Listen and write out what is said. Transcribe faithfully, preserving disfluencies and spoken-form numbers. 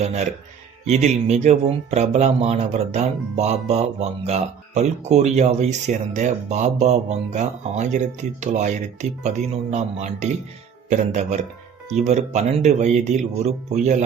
உள்ளனர். இதில் மிகவும் பிரபலமானவர்தான் பாபா வங்கா. பல்கேரியாவை சேர்ந்த பாபா வங்கா ஆயிரத்தி தொள்ளாயிரத்தி பதினொன்றாம் ஆண்டில் பிறந்தவர். இவர் பன்னெண்டு வயதில் ஒரு புயலால்.